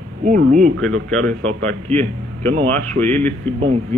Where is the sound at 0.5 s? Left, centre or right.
Right.